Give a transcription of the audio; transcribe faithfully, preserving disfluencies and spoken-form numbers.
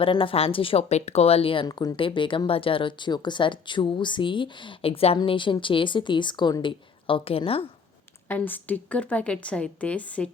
ఎవరైనా fancy shop పెట్టుకోవాలి అనుకుంటే బేగం బజార్ వచ్చి ఒకసారి చూసి ఎగ్జామినేషన్ చేసి తీసుకోండి, ఓకేనా? And sticker packets అయితే సెట్.